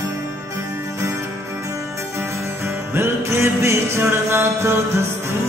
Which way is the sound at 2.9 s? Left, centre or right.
Right.